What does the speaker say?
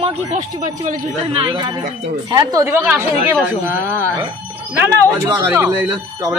মা কি কষ্ট পাচ্ছে বলে জুতো নাই। হ্যাঁ তো দিবাকর আসো, এদিকে বসো। না না, ও।